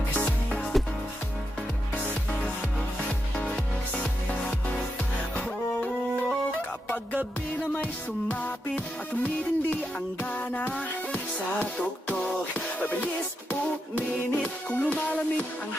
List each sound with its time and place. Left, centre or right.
0.1 s music: centre
3.1 s music: centre
7.6 s music: centre
12.1 s music: centre